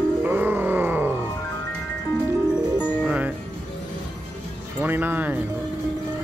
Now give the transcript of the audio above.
Oh. All right. 29.